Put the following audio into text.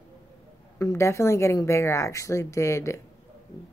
I'm definitely getting bigger. I actually did